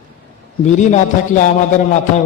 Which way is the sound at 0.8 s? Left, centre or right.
Left.